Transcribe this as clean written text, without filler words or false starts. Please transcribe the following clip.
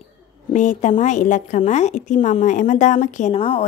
මේ තමා ඉලක්කම. ඉතින් මම හැමදාම කියනවා.